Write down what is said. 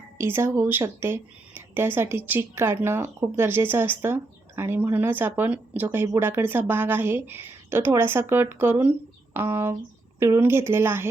इजा होऊ शकते. त्यासाठी चीक काढणं खूप गरजेचं असतं आणि म्हणूनच आपण जो काही बुडाकडचा भाग आहे तो थोडासा कट करून पिळून घेतलेला आहे.